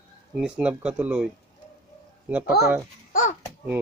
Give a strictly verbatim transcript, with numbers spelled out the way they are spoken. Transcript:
Inisnab ka tuloy. Napaka... Oh!